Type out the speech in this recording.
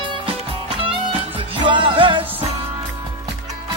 Was it you I heard singing?